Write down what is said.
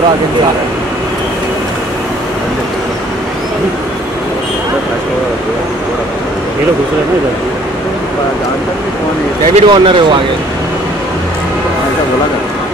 आगे से आ रहा है। ये लोग घुस रहे हैं ना इधर। डेविड वार्नर है वो आगे। ऐसा बोला था।